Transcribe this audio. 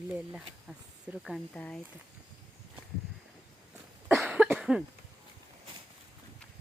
ಇಲ್ಲೆಲ್ಲ ಹಸಿರು ಕಾಣ್ತಾ ಐತೆ.